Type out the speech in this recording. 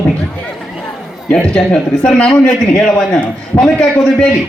ಎಷ್ಟು ಚಂದ ಹೇಳ್ತೀರಿ ಸರ್. ನಾನು ಹೇಳ್ತೀನಿ, ಹೇಳವ ನಾನು. ಹೊಲಕ್ಕೆ ಹಾಕೋದು ಬೇಲಿ.